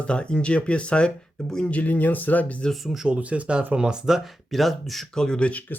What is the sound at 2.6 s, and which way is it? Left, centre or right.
Speech, centre.